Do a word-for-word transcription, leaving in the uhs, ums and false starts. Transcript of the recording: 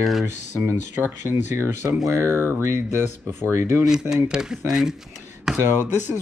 There's some instructions here somewhere. Read this before you do anything type of thing. So this is